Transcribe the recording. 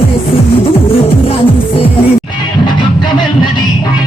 இது ஒரு புறா.